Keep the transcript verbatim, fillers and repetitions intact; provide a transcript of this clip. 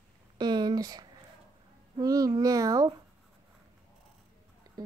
And we need now.